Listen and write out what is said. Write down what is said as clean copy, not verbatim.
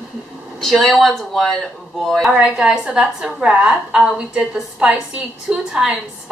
She only wants one boy. Alright guys, so that's a wrap. We did the spicy 2 times.